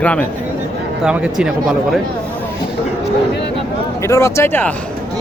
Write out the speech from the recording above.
গ্রামের, তা আমাকে চিনে খুব ভালো করে। এটার বাচ্চা এটা?